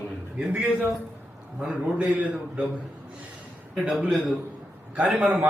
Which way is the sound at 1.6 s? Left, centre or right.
Centre.